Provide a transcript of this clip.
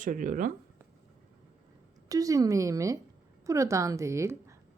Örüyorum. Düz ilmeğimi buradan değil,